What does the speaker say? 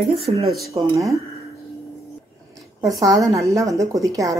சிம்மில் வச்சுக்கோங்க. இப்போ சாதம் நல்லா வந்து கொதிக்க.